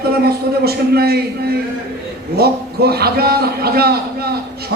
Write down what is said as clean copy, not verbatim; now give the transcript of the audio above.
মসনদে বসেন নাই, লক্ষ হাজার হাজার।